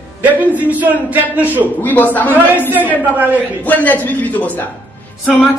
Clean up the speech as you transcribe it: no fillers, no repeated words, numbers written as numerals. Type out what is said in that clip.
Depi m di misyon, tèt nou cho. Wi, bòs la, mwen Anyen serye n pa pral regle. Voye m dèyè Jimmy pito, bòs la. San.